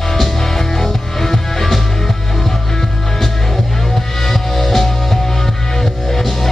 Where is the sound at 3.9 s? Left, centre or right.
Centre.